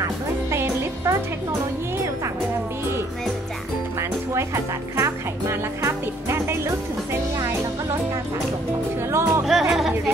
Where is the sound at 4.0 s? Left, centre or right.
Right.